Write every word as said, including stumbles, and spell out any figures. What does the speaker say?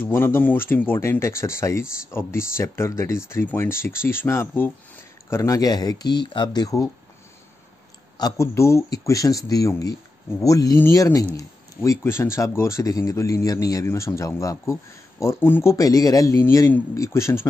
One of the most important exercise of this chapter, that is three point six. इसमें आपको करना क्या है कि आप देखो, आपको दो इक्वेशंस दी होंगी, वो लीनियर नहीं है। वो इक्वेशंस आप गौर से देखेंगे तो लीनियर नहीं है, अभी मैं समझाऊंगा आपको। और उनको पहले कह रहा है लीनियर इक्वेशंस में।